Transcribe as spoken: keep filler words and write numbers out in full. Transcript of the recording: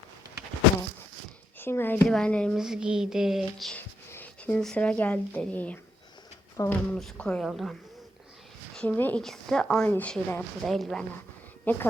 Evet. Şimdi eldivenlerimizi giydik. Şimdi sıra geldi deriye. Balonumuzu koyalım. Şimdi ikisi de aynı şeyden yapıldı eldivenler. Ne kadar